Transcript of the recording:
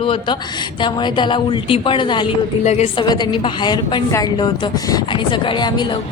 होतं, त्यामुळे त्याला उलटी पण झाली होती. लगेच सगळं त्यांनी बाहेर पण काढलं होतं. आणि सकाळी आम्ही लवकर.